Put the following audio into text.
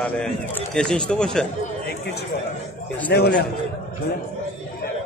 Nechinchi tug'ishi? Ikkinchi bola. Qanday bo'lyapti?